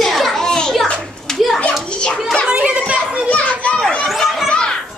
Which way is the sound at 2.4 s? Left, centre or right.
Right.